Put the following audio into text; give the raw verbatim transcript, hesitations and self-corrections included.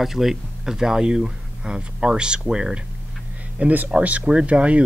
Calculate a value of r squared. And this r squared value